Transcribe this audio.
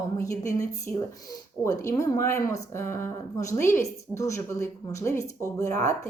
Ми єдине ціле. От, і ми маємо можливість, дуже велику можливість обирати.